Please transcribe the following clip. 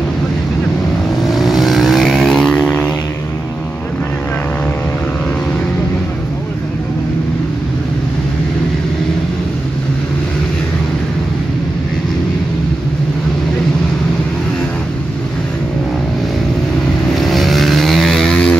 (no speech)